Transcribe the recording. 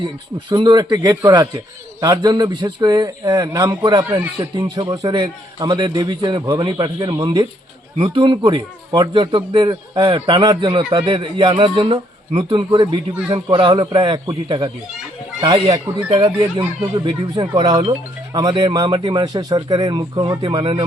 সুন্দর একটা গেট করা আছে, তার জন্য বিশেষ করে নাম করে আপনার নিশ্চয় 300 বছরের আমাদের দেবীচরণ ভবানী পাঠকের মন্দির নতুন করে পর্যটকদের টানার জন্য, তাদের আনার জন্য নতুন করে বিউটিফিকেশন করা হলো প্রায় 1 কোটি টাকা দিয়ে। তাই 1 কোটি টাকা দিয়ে যে নতুন করে বিউটিফিকেশন করা হলো, আমাদের মামাটি মানুষের সরকারের মুখ্যমন্ত্রী মাননীয়।